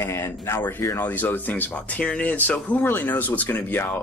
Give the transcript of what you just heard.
And now we're hearing all these other things about Tyranids. So who really knows what's going to be out?